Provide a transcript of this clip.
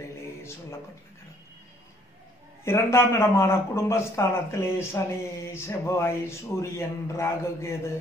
சொல்லப்பட்டிருக்கிறது. இரண்டாம் இடமான குடும்பஸ்தானத்திலே சனி, செவ்வாய், சூரியன், ராகு, கேது.